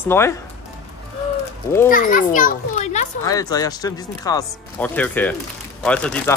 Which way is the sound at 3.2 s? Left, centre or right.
Centre.